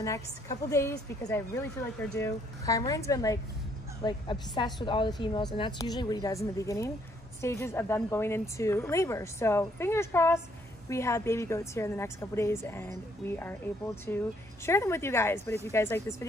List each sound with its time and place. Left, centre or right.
0.0 s speech: centre
14.1 s speech: centre